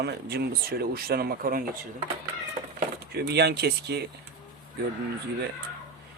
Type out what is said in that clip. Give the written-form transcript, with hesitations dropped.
Cımbız, şöyle uçlarına makaron geçirdim. Şöyle bir yan keski gördüğünüz gibi.